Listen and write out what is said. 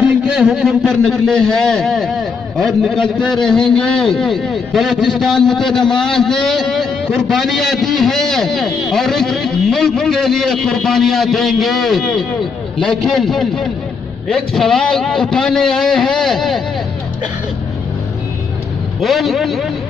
के हुक्म पर निकले हैं और निकलते रहेंगे। बलूचिस्तान मुत्तहिदा महाज़ ने कुर्बानियां दी है और इस मुल्क के लिए कुर्बानियां देंगे। लेकिन एक सवाल उठाने आए हैं उन।